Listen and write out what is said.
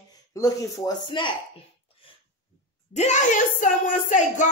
looking for a snack. Did I hear someone say